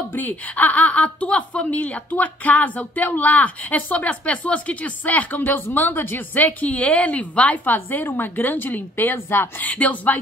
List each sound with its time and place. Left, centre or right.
0.1 s a woman's voice: left